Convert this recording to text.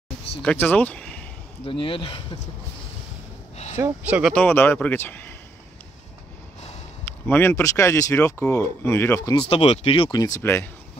Как тебя зовут? Даниэль. Все готово, давай прыгать. В момент прыжка здесь веревку, ну, с тобой вот перилку не цепляй.